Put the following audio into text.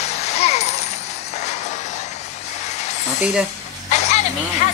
Mati deh. An enemy has